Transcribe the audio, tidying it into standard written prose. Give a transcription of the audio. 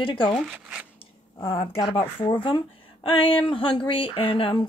To go. I've got about 4 of them. I am hungry and I'm